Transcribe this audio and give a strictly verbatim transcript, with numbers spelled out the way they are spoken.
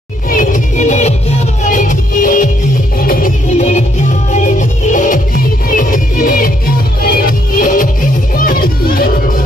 (no speech)